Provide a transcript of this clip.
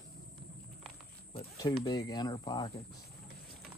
But two big inner pockets.